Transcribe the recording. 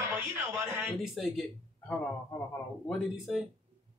Well, you know what? What did he say? Get hold on. What did he say?